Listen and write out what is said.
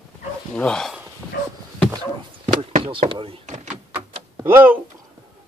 Ugh. Freaking kill somebody. Hello?